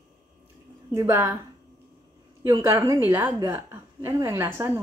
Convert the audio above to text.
Di ba? Yung karne nilaga. Ano yung lasa, no?